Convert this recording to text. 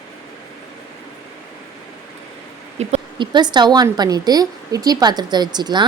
இப்போ stove on பண்ணிவிட்டு இட்லி பாத்திரத்தை வச்சுக்கலாம்.